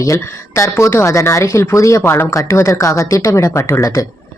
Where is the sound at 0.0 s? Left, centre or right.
Left.